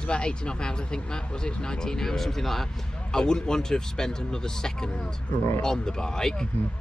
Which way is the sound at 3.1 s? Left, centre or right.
Left.